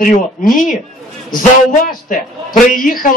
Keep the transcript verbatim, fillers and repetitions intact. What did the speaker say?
Ні. Зауважте, приїхала.